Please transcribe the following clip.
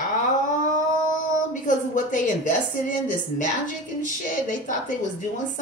All because of what they invested in, this magic and shit. They thought they was doing